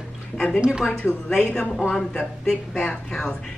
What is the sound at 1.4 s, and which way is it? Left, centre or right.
Speech, centre.